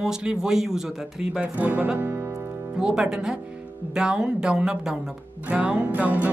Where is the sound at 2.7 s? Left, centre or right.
Centre.